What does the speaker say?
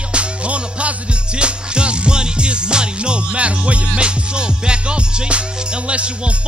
On a positive tip, cause money is money, no matter where you make it. So back off, G, unless you want.